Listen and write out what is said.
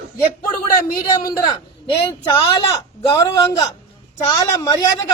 ఎప్పుడు కూడా మీడియా ముందర నేను చాలా గౌరవంగా, చాలా మర్యాదగా.